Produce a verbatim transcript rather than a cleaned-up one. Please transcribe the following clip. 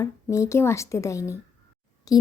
মেয়েকেও আসতে দেয়নি।